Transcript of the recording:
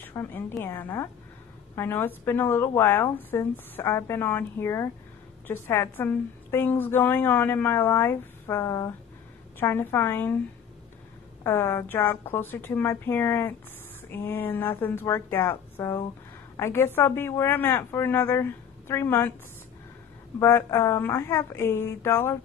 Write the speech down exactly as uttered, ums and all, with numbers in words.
From Indiana. I know it's been a little while since I've been on here. Just had some things going on in my life, uh, trying to find a job closer to my parents, and nothing's worked out. So I guess I'll be where I'm at for another three months. But um, I have a Dollar